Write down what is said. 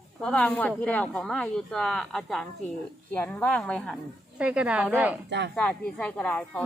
เพราะว่างวดที่แล้วเขามาอยู่ตัวอาจารย์สิเขียนว่างไว้หัน ใส่กระดาษไว้ จ้า จ้าที่ใส่กระดาษเขา